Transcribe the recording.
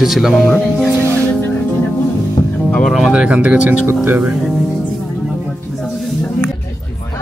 ছিলাম আমরা, আবার আমাদের এখান থেকে চেঞ্জ করতে হবে।